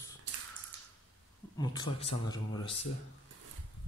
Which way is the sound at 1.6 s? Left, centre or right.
Centre.